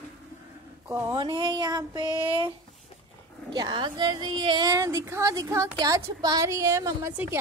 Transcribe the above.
कौन है यहाँ पे? क्या कर रही है? दिखाओ दिखाओ, क्या छुपा रही है मम्मा से? क्या?